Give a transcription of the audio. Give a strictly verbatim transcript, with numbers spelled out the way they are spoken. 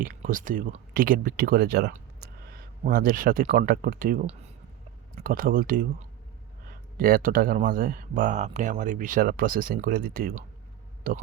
খুঁজতে হইব। টিকিট বিক্রি করে যারা, ওনাদের সাথে কন্ট্যাক্ট করতে হইব, কথা বলতে হইব যে এত টাকার মাঝে বা আপনি আমার এই ভিসাটা প্রসেসিং করে দিতে হইব। তখন।